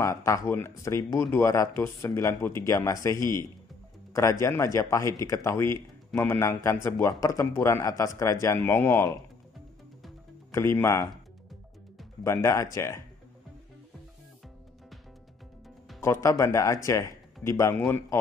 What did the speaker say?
Tahun 1293 Masehi, Kerajaan Majapahit diketahui memenangkan sebuah pertempuran atas Kerajaan Mongol. Kelima, Banda Aceh. Kota Banda Aceh dibangun